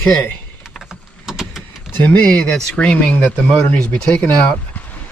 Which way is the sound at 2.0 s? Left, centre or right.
Left.